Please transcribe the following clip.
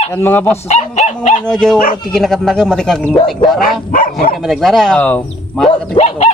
Yan mga boss. Mga ano, diyan, wala kikinakat na ka, matikag, matikdara. Siyempre, matikdara. Oo. Mahal ka tigdara.